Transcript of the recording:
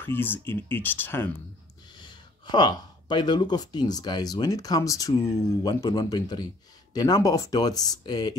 Increase in each term. By the look of things, guys, when it comes to 1.1.3, the number of dots